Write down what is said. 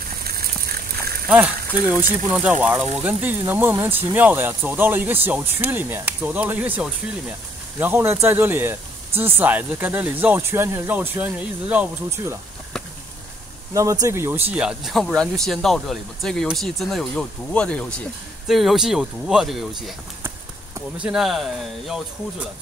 哎，这个游戏不能再玩了。我跟弟弟呢莫名其妙的呀，走到了一个小区里面，然后呢，在这里掷骰子，在这里绕圈圈，绕圈圈，一直绕不出去了。那么这个游戏啊，要不然就先到这里吧。这个游戏真的有毒啊！这个游戏有毒啊！这个游戏，我们现在要出去了。